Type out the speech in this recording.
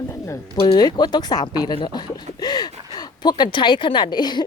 เปื้ยก็ต้อง3 ปีแล้วเนอะ พวกกันใช้ขนาดนี้